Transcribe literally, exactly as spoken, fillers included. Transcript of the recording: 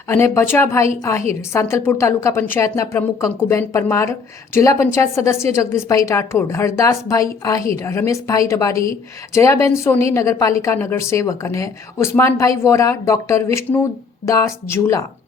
અને ભચાભાઈ આહિર, સાંતલપુર તાલુકા પંચાયતના પ્રમુખ કંકુબેન પરમાર, જિલ્લા પંચાયત સદસ્ય જગદીશભાઈ રાઠોડ, હરદાસભાઈ આહિર, રમેશભાઈ રબારી, જયાબેન સોની, નગરપાલિકા નગરસેવક અને ઉસ્માનભાઈ વોરા, ડોક્ટર વિષ્ણુદાસ ઝુલા.